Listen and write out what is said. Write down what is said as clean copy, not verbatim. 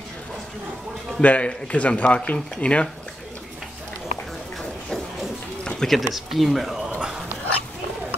That because I'm talking, you know? Look at this female.